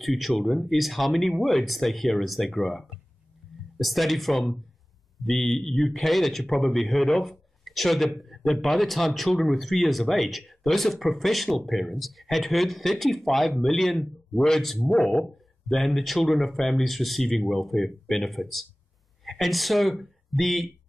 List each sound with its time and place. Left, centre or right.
0.0 s speech: centre